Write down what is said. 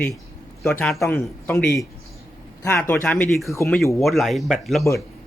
ตัวชาร์จต้องดี ถ้าตัวชาร์จไม่ดีคือคุมไม่อยู่โวลต์ไหลแบตระเบิด